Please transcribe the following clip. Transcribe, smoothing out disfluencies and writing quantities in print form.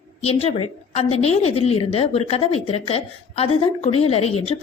என்றவள் அந்த நேர் எதிரில் இருந்த ஒரு கதவை திறக்க அதுதான் குளியலறை என்று.